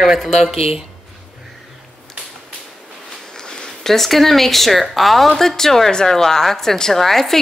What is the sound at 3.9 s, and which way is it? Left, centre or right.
A woman's voice, centre.